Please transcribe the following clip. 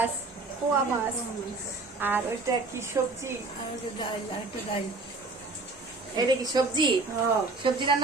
পোয়া মাছ। আর ওইটা কি সবজি? এটা কি সবজি? সবজি রান্না।